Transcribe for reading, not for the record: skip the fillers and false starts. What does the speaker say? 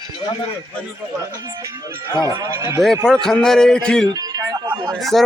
हा, दहिफळ खंदारे येथील सर्व.